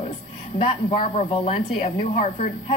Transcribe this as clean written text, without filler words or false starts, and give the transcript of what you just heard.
Matt and Barbara Valenti of New Hartford.